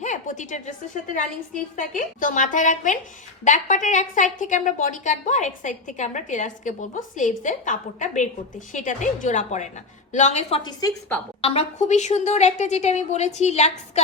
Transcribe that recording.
হ্যাঁ, প্রতিটা ড্রেসের সাথে রানিং স্লিভস থাকে। তো মাথায় রাখবেন, ব্যাক পার্টের এক সাইড থেকে আমরা বডি কাটবো আর এক সাইড থেকে আমরা টেলার্সকে বলবো স্লিভস এর কাপড়টা বের করতে, সেটাতে জোড়া পড়ে না। লং এ 46 পাবো আমরা। খুবই সুন্দর একটা, যেটা আমি বলেছি লাক্স।